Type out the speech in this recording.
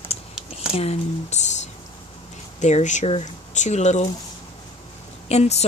And there's your two little inserts.